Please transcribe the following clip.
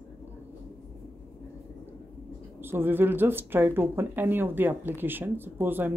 So we will just try to open any of the application. Suppose I'm